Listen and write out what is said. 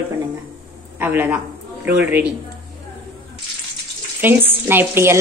பண்ணுங்க. அவ்வளோதான், role ready. Friends, நான் இப்படி.